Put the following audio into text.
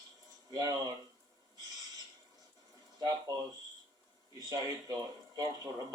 Ganon. Tapos, isa ito, torture.